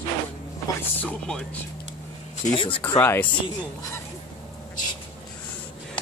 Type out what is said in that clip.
By so much. Jesus Christ.